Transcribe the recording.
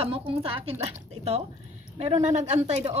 Mo kung sa akin lahat ito. Meron na nag-antay doon.